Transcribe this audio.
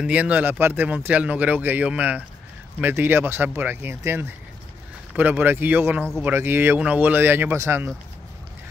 Dependiendo de la parte de Montreal, no creo que yo me tire a pasar por aquí, ¿entiendes? Pero por aquí yo conozco, por aquí yo llevo una bola de años pasando.